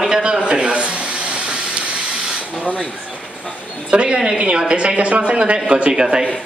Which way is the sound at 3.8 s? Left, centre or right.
Right.